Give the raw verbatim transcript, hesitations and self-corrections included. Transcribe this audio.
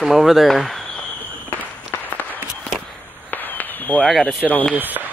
From over there. Boy, I gotta sit on this.